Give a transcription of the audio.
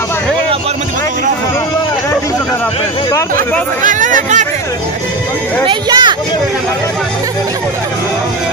Έλα, πάρουμε τη φωτογράφο. Έκλεισε ο καναπές. Πάρτε, πάρτε. Καλά να πάτε. Παιδιά!